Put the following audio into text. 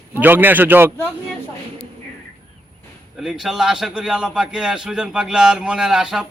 Jug নিয়ে আসো, jug. Jug নিয়ে আসো। তাহলে ইনশাল্লাহ আশা করি আল্লাহ পাকে সুজন পাগলার মনের আশা।